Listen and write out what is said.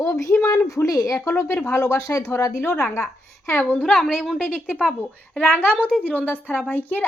অভিমান ভুলে একলব্যের ভালোবাসায় ধরা দিল রাঙা। হ্যাঁ বন্ধুরা, আমরা এমনটাই দেখতে পাবো রাঙামতি তীরন্দাজ ধারাবাহিকের।